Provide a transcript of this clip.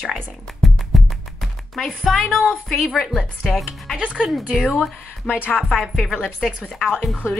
Moisturizing. My final favorite lipstick. I just couldn't do my top 5 favorite lipsticks without including